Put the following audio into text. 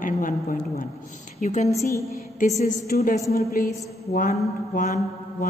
And 1.1. You can see this is two decimal place, 1 1 1.